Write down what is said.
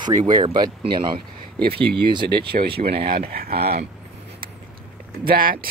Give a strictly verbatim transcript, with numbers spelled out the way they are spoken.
Freeware, but you know, if you use it, it shows you an ad. Um, that.